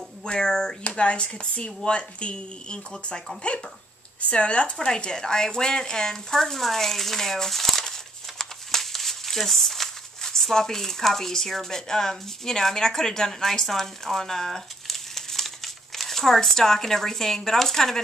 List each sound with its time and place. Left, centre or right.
0.2 s speech: centre
0.8 s speech: left
4.3 s speech: left